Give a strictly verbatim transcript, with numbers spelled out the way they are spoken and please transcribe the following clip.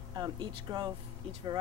Um, each grove, each variety.